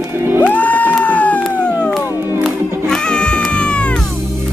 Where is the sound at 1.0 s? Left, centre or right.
Left.